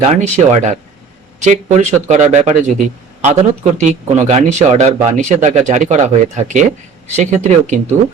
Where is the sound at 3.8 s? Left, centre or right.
Right.